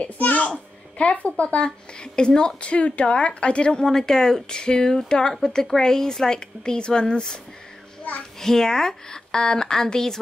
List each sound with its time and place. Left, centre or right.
0.0 s a woman's voice: left
2.0 s speech: left
3.8 s a woman's voice: centre
8.4 s a woman's voice: centre